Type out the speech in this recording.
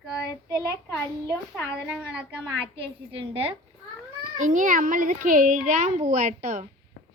കുളത്തിലെ കല്ലും സാധനങ്ങളൊക്കെ മാറ്റി വെച്ചിട്ടുണ്ട്. ഇനി നമ്മളിത് കഴുകാൻ പോവാട്ടോ.